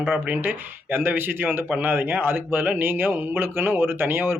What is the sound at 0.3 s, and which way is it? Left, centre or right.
Speech, right.